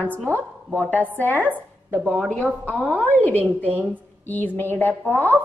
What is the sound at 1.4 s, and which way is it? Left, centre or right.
Speech, right.